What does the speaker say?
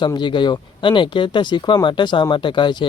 સમજી ગયો અને કે તે શીખવા માટે શા માટે કહે છે.